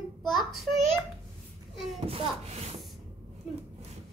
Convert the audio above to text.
Box for you and box.